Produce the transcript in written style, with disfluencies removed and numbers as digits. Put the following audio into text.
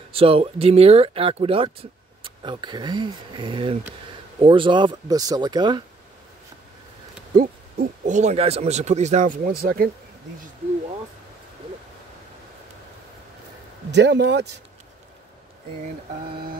So, Demir Aqueduct. Okay, and Orzhov Basilica. Ooh, hold on, guys. I'm just gonna put these down for 1 second. These just blew off. Demot. And